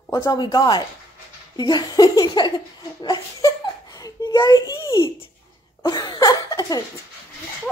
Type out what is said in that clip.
What's all we got? You gotta eat. What?